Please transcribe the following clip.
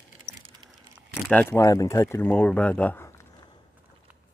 That's why I've been catching them over by the